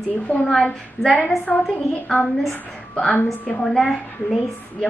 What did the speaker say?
ሆኗል። ዛሬ ያነሳሁትኝ ይሄ 5 በ5 የሆነ lace።